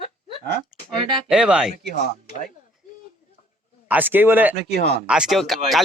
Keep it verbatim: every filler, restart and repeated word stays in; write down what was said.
হ্যাঁ? এ ভাই, আপনি কি হন ভাই? আজকেই বলে। আপনি কি হন? আজকে কাল।